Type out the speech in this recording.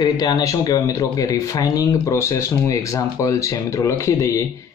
રીતે આને શું કહેવાય મિત્રો કે રિફાઇનિંગ પ્રોસેસનું એક્ઝામ્પલ છે. મિત્રો, લખી દઈએ.